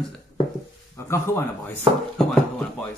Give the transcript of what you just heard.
子的。啊，刚喝完了，不好意思，喝完了，喝完了，不好意思。